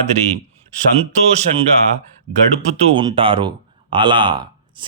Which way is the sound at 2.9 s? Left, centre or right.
Centre.